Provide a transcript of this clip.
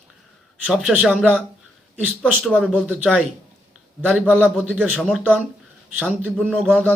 সবশেষে আমরা স্পষ্টভাবে বলতে চাই, দাঁড়িপাল্লা প্রতীকের সমর্থন শান্তিপূর্ণ গণতান্ত্রিক।